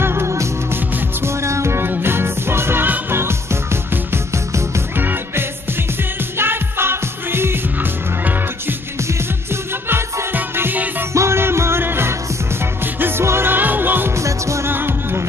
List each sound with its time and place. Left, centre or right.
0.0 s music: right
1.9 s music: right
4.9 s music: right
9.5 s music: right
10.3 s music: right
11.1 s music: right
13.2 s music: right
14.1 s music: right
14.7 s music: right